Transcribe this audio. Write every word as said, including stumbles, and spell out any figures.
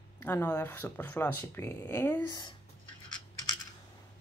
Another super flashy piece.